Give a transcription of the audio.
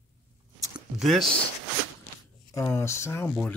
This soundboard